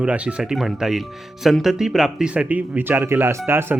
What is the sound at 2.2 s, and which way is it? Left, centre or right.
Speech, right.